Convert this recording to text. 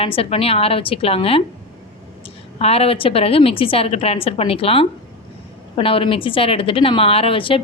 Transfer பண்ணி ஆற வச்சுக்கலாங்க. ஆற வச்ச பிறகு மிக்சி ஜாருக்கு ட்ரான்ஸ்ஃபர் பண்ணிக்கலாம். இப்போ நான் ஒரு மிக்சி ஜார் எடுத்துகிட்டு நம்ம ஆற வச்ச